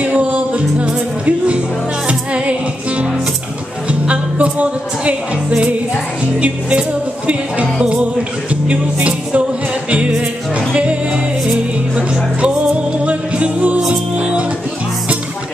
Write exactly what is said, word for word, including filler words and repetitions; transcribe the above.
You all the time you like. I'm gonna take you places you've never been before. You'll be so happy that you came. Oh, and do.